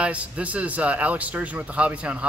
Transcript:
Guys, this is Alex Sturgeon with the Hobbytown.